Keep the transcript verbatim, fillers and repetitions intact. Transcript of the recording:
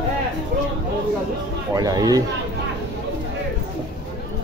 Olha aí.